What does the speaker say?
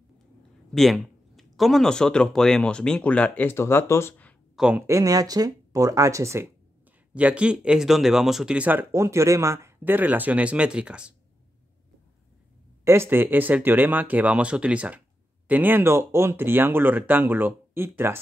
Bien, ¿cómo nosotros podemos vincular estos datos con NH por HC? Y aquí es donde vamos a utilizar un teorema de relaciones métricas. Este es el teorema que vamos a utilizar. Teniendo un triángulo rectángulo y tras